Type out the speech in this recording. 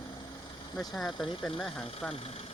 ไม่ใช่ฮะตัวนี้เป็นแม่หางสั้นฮะ